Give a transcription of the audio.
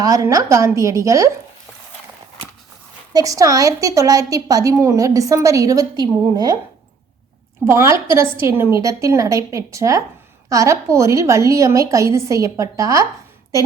யாருன்னா காந்தியடிகள். Next 1913 December 23 வால்கிரஸ்ட் என்னும் இடத்தில் நடைபெற்ற அறப்போரில் வள்ளியம்மை கைது செய்யப்பட்டார்.